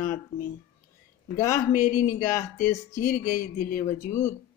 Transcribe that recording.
में। गाह मेरी निगाह तेज़ चीर गई दिले वजूद।